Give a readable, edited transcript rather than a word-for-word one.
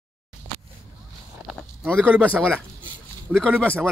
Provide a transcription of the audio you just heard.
On décolle le bassin, voilà. On décolle le bassin, voilà.